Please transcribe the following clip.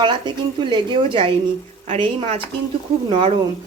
তলাতে কিন্তু লেগেও যায়নি। আর এই মাছ কিন্তু খুব নরম।